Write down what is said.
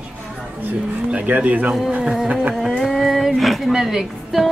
C'est la guerre des ombres. Le film avec ça.